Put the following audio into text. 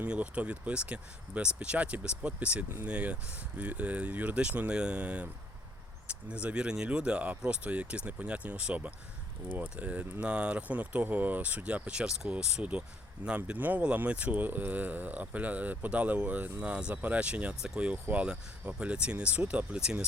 Хто відписки без печаті, без підписі, не юридично не завірені люди, а просто якісь непонятні особи. От. На рахунок того, суддя Печерського суду нам відмовила. Ми цю подали на заперечення такої ухвали в апеляційний суд. Апеляційний